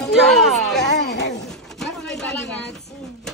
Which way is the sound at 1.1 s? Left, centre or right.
Left.